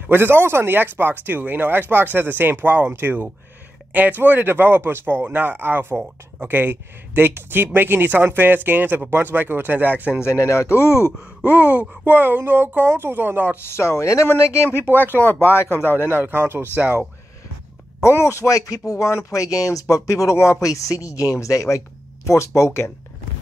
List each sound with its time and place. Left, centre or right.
0.0 s speech: right
10.4 s speech: left
11.5 s speech: right
13.7 s speech: left
16.3 s speech: right
16.7 s speech: right
18.0 s speech: left
18.5 s speech: left